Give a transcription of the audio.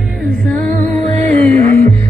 Away.